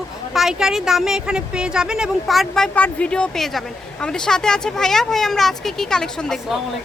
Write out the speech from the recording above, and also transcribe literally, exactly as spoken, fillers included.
পাইকারি দামে এখানে পেয়ে যাবেন এবং part by part video পেয়ে যাবেন। আমাদের সাথে আছে ভাইয়া। ভাই, আমরা আজকে কি কালেকশন দেখব? আসসালামু।